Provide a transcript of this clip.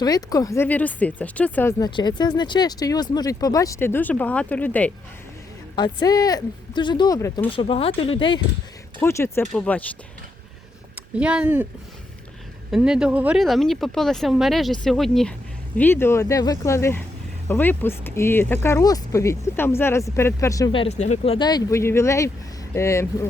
Швидко завіруситься. Що це означає? Це означає, що його зможуть побачити дуже багато людей. А це дуже добре, тому що багато людей хочуть це побачити. Я не договорила, мені попалося в мережі сьогодні відео, де виклали випуск і така розповідь. Ну, там зараз перед 1 вересня викладають, бо ювілей.